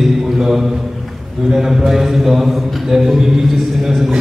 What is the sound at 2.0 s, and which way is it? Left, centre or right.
Mantra, centre.